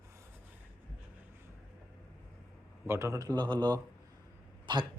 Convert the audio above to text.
ঘটনাটা হলো থাকতে।